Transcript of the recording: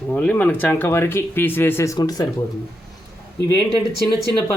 Only మనకు చంక వరకు పీస్ వేసేసుకుంటే సరిపోతుంది. ఇవేంటంటే చిన్న చిన్న పని.